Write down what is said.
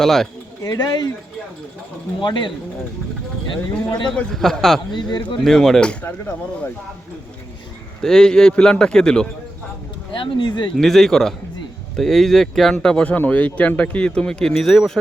চালায়। এটাই model, new model আমি বের করি। New model. তো এই প্ল্যানটা কে দিল? আমি নিজেই। নিজেই করা? জি। তো এই যে ক্যানটা বসানো, এই ক্যানটা কি তুমি কি নিজেই বসাই?